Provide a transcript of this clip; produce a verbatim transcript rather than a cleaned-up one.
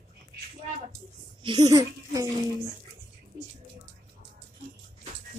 Grab a piece.